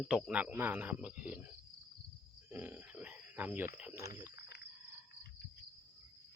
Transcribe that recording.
ตกหนักมากนะครับเมื่อคืน เห็นไหมน้ำหยดครับน้ำหยด